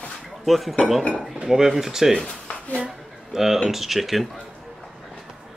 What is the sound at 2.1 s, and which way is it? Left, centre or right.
Speech, centre.